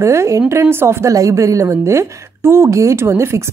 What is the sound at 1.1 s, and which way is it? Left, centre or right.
A woman's voice, right.